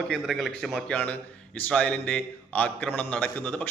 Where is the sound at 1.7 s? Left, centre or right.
Left.